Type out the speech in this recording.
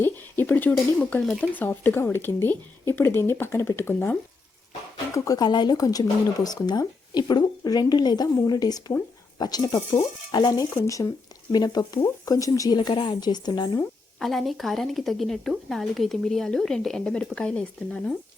ఇప్పుడు చూడండి, ముక్కలు మొత్తం సాఫ్ట్గా ఉడికింది. ఇప్పుడు దీన్ని పక్కన పెట్టుకుందాం. ఇంకొక కళాయిలో కొంచెం నూనె పోసుకుందాం. ఇప్పుడు 2 లేదా 3 టీ స్పూన్ పచ్చనిపప్పు, అలానే కొంచెం మినపప్పు, కొంచెం జీలకర్ర యాడ్ చేస్తున్నాను. అలానే కారానికి తగ్గినట్టు 4-5 మిరియాలు, 2 ఎండుమిరపకాయలు వేస్తున్నాను.